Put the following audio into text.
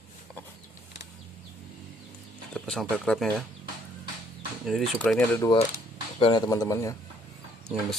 Kita pasang per klepnya ya. Jadi di Supra ini ada dua pernya teman-teman ya. Yang besar.